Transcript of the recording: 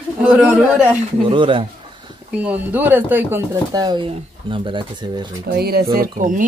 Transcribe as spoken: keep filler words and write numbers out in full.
Ororura. Orura. En Honduras estoy contratado yo. No, en verdad que se ve rico. Para ir a hacer comida.